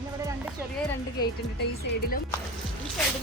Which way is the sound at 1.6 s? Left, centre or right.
Left.